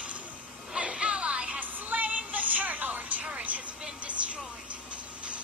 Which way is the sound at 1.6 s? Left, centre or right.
Right.